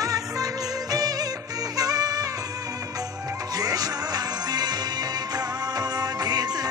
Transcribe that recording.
संगीत है। ये शांति का गीत।